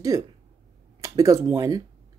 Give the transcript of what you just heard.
Do. Because one,